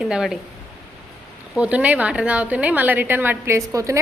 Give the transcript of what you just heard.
కింద పడి పోతున్నాయి, వాటర్ తాగుతున్నాయి, మళ్ళీ రిటర్న్ వాటి ప్లేస్కి పోతున్నాయి.